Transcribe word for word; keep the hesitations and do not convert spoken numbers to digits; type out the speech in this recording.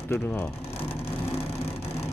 ってるな。